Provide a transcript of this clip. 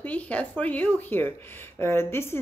We have for you here. This is